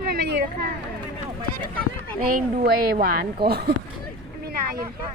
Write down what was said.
ทำไมมายืนข้าง เร่งดูไอหวานก่อน มีนายืนข้าง